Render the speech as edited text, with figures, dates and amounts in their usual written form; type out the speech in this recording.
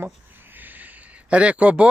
Rekao,